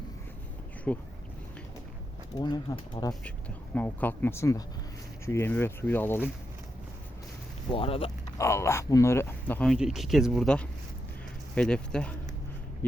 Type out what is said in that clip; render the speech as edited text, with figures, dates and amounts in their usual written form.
Şu. O ne? Ha, Arap çıktı. Ama o kalkmasın da. Şu yemi ve suyu da alalım. Bu arada Allah, bunları daha önce iki kez burada hedefte.